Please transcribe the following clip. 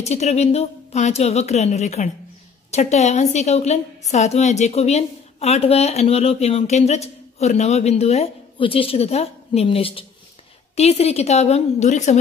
चित्र बिंदु, पांचवा वक्र अनुरेखण, छठा है आंशिक अवकलन, सातवां है जैकोबियन, आठवां है एनवलोप एवं केंद्रज और नौवां बिंदु है उच्चिष्ट तथा निम्निष्ठ। तीसरी किताब हम धुरिक।